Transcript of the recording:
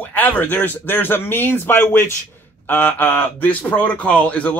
However, there's a means by which this protocol is